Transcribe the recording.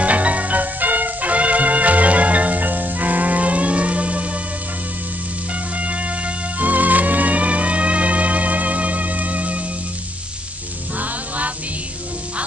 How do I feel?